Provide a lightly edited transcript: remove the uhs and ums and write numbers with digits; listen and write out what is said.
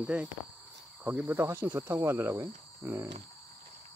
거기보다 훨씬 좋다고 하더라고요. 네.